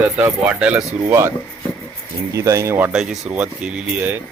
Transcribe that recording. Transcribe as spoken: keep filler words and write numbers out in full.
आता वाटायला सुरुवात, पिंकीताईने वाटायची सुरुवात केलेली आहे.